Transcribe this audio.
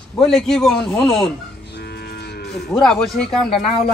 বললে কি বহন হুনুন, বুড়া বসে এই কামটা না হলো।